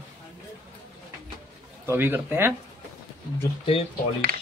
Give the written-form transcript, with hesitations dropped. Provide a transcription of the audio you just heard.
तो अभी करते हैं जूते पॉलिश।